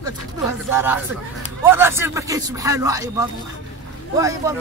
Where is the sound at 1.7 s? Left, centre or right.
Centre.